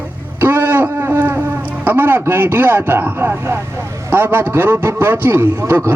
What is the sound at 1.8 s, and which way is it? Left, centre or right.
A man's voice, right.